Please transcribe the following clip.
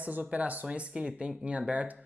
Essas operações que ele tem em aberto.